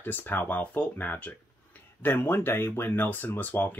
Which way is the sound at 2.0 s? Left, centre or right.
Left.